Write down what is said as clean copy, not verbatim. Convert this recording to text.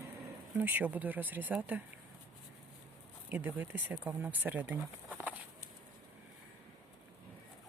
Ну що, буду розрізати і дивитися, яка вона всередині.